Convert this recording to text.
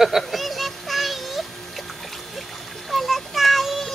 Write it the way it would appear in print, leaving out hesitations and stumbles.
Selesai. Selesai.